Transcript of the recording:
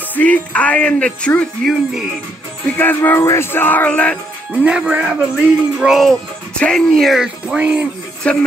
Seek, I am the truth you need. Because Marissa Arlett never have a leading role, 10 years playing to